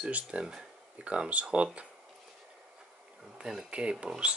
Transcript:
System becomes hot, and then cables.